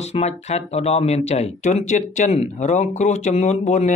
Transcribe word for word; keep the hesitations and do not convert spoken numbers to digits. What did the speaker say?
ស្មាច់ ខេត្តឧត្តរមានជ័យ។ ជនជាតិចិនរងគ្រោះចំនួនបួននាក់។